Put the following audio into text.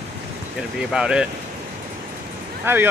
Gonna be about it. How we